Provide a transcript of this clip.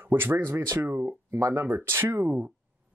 Which brings me to my number 2.